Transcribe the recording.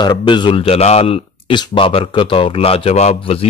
रब्बे ज़ुल जलाल इस बाबरकत और लाजवाब।